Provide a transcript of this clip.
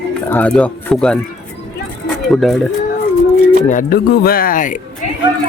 આ જો ફુગાન ઉડાડે અને આ ડુગુભાઈ.